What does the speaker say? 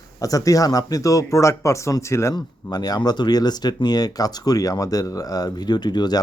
আচ্ছা তিহান, আপনি তো প্রোডাক্ট পারসন ছিলেন, মানে আমরা তো রিয়েল এস্টেট নিয়ে কাজ করি, আমাদের ভিডিও টিডিও যারা।